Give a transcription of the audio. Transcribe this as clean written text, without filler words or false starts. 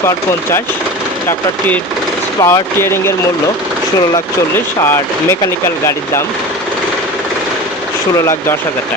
পাওয়ার 50 ট্রাক্টরটির পাওয়ার টিয়ারিংয়ের মূল্য 16,40,000 আর মেকানিক্যাল গাড়ির দাম 16,10,000 টাকা।